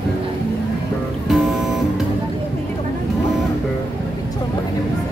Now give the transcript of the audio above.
(no speech)